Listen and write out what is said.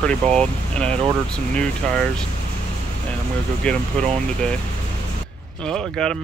Pretty bald, and I had ordered some new tires, and I'm gonna go get them put on today. Well, I got them.